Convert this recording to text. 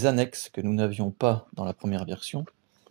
Annexes que nous n'avions pas dans la première version.